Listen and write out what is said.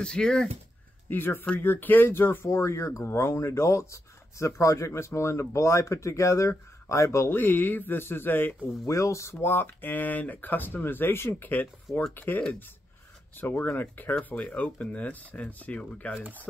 Here, these are for your kids or for your grown adults. This is a project Miss Melinda Bly put together. I believe this is a wheel swap and customization kit for kids. So we're going to carefully open this and see what we got inside.